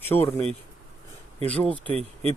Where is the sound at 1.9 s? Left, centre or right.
Right.